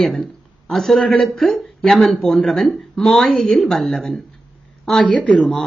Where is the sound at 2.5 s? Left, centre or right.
Centre.